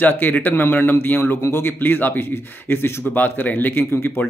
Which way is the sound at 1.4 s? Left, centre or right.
Left.